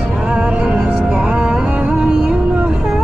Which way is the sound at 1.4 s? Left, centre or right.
Right.